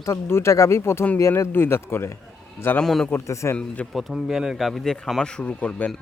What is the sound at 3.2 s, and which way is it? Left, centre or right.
Speech, left.